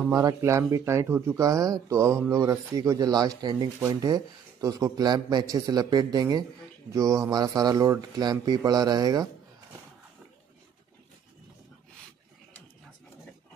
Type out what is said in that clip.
हमारा क्लैंप भी टाइट हो चुका है। तो अब हम लोग रस्सी को जो last ending point है तो उसको क्लैंप में अच्छे से लपेट देंगे, जो हमारा सारा लोड क्लैंप पे ही पड़ा रहेगा।